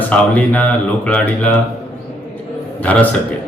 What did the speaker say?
સાવલીના લોકલાડીલા ધારાસભ્ય.